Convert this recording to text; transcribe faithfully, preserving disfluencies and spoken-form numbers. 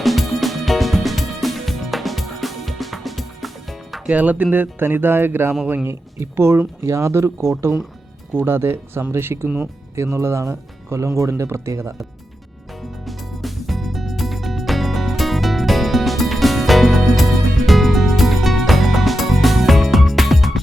കേരളത്തിന്റെ തനിതായ ഗ്രാമഭംഗി ഇപ്പോഴും യാതൊരു കോട്ടവും കൂടാതെ സംരക്ഷിക്കുന്നു എന്നുള്ളതാണ് കൊല്ലങ്കോടിന്റെ പ്രത്യേകത.